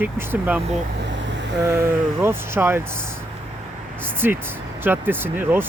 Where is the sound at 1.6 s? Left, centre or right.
Centre.